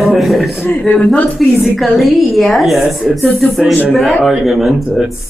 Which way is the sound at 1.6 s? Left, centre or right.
Centre.